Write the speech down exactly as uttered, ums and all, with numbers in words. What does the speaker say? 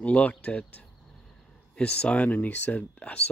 Looked at his son and he said, I saw.